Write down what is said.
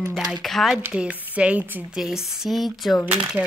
And I cut this say to the seed so we can.